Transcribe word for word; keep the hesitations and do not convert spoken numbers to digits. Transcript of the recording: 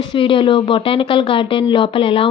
వీడియోలో botanical garden లోపల ఎలా.